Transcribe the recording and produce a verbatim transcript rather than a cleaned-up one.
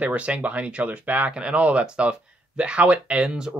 They were saying behind each other's back and, and all of that stuff. That how it ends.